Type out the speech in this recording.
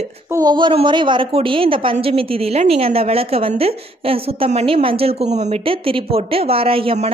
இப்போ ஒவ்வொரு முறை வரக்கூடிய இந்த பஞ்சமி திதியில் நீங்கள் அந்த விளக்கை வந்து சுத்தம் பண்ணி மஞ்சள் குங்குமம் இட்டு திரி போட்டு வாராகி அம்மனை.